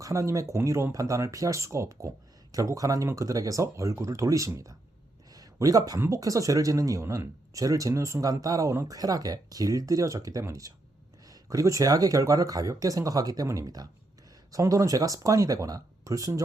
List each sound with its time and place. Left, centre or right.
0.0 s speech: right
5.3 s a sound: right
6.1 s speech: right